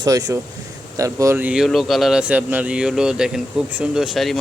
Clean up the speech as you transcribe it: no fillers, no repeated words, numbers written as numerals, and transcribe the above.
600। তারপর yellow colour আছে আপনার, ইয়েলো দেখেন খুব সুন্দর শাড়ি।